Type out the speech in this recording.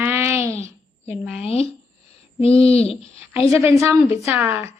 เห็นไหม นี่ อันนี้จะเป็นช่องของพิชา